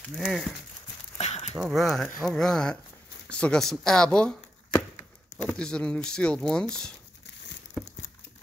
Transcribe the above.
Man. All right, all right. Still got some ABBA. Oh, these are the new sealed ones.